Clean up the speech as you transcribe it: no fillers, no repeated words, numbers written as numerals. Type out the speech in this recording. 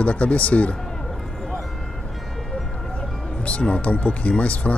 Da cabeceira. O sinal está um pouquinho mais fraco.